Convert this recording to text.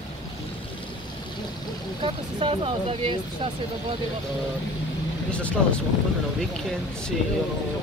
Kako si saznao za vijest, šta se dogodilo? Nisam slao smo kod mene u vikendici i ono,